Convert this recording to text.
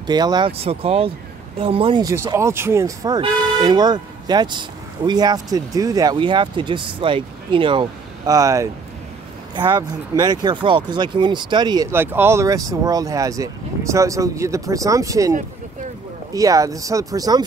Bailouts, so-called, the money's just all transferred. And we have to do that. We have to just, like, you know, have Medicare for all. Because, like, when you study it, like, all the rest of the world has it. So the presumption... Except for the third world. Yeah, so the presumption